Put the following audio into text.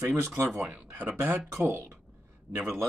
Famous clairvoyant had a bad cold. Nevertheless,